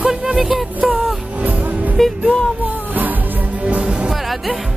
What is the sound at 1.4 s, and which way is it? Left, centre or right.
Music, right.